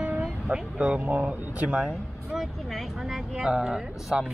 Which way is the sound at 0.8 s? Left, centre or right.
Right.